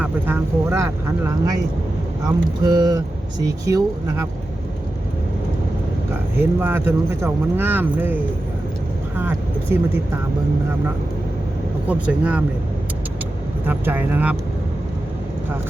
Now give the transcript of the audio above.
ไปทางโคราชหันหลังให้ อำเภอสีคิ้วนะครับ ก็เห็นว่าถนนกระจอกมันงามเลย พา FC มาติดตามเบิ่งนะครับเนาะ เอาความสวยงามเนี่ย ประทับใจนะครับ ก็